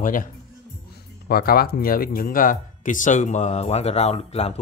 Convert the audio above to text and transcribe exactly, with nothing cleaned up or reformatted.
Nha. Và các bác nhớ biết những uh, kỹ sư mà quảng ground làm.